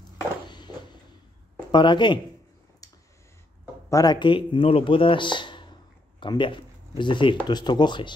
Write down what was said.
¿Para qué? Para que no lo puedas cambiar. Es decir, tú esto coges.